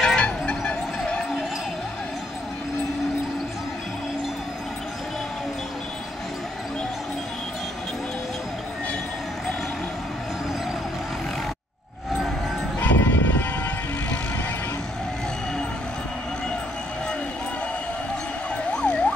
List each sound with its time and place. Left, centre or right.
0.0 s music: centre
12.8 s music: left
18.7 s emergency vehicle: centre